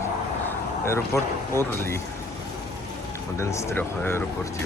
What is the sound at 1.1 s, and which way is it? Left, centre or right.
Speech, centre.